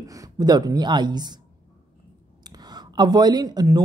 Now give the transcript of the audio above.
without any eyes. A violin, no.